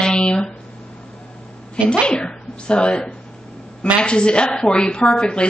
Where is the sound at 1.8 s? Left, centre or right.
Left.